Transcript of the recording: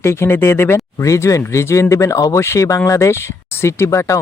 এখানে দিয়ে দেবেন। রিজিয়ন দিবেন অবশ্যই বাংলাদেশ। সিটি বা টাউন।